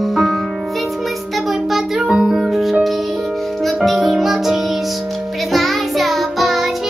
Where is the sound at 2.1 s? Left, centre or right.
Centre.